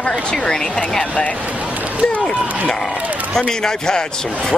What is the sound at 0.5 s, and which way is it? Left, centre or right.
Speech, left.